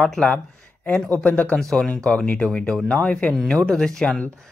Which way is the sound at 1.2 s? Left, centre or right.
Left.